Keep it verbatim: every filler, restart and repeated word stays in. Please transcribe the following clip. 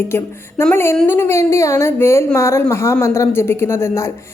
നമ്മൾ എന്തിനു വേണ്ടിയാണ് വേൽമാറൽ മഹാമന്ത്രം ജപിക്കുന്നതെന്നാൽ.